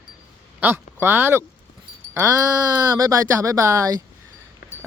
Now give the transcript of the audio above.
เอาขวาลูก บ๊ายบายจ้าบ๊ายบาย